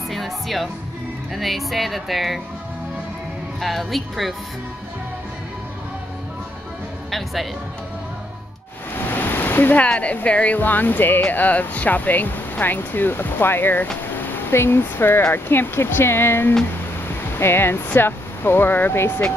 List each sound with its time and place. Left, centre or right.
0.1 s music: centre
1.3 s a woman's voice: centre
3.6 s a woman's voice: centre
7.1 s music: centre
8.9 s a sound: left
9.8 s speech: left
17.1 s a sound: left
17.9 s speech: left